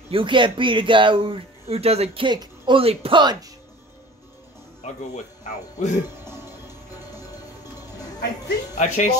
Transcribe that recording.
You can't beat a guy who doesn't kick, only punch! I'll go with ow. I think I changed.